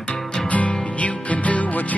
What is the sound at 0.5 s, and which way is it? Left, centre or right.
Music, left.